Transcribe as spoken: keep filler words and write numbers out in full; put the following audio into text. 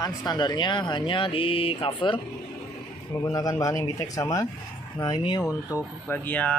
Standarnya hanya di cover menggunakan bahan M B Tech sama. Nah, ini untuk bagian